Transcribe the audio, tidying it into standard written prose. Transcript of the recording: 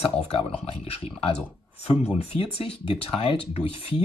Aufgabe nochmal hingeschrieben. Also 45 geteilt durch 4.